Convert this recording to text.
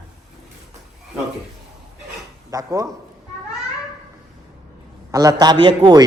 ওকে, ডাকো। আল্লাহ, তাবিয়া কই?